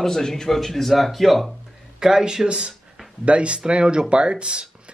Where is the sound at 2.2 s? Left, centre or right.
Centre.